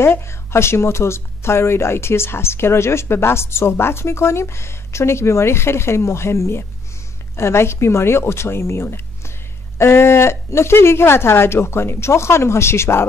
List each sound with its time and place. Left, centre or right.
0.0 s speech: left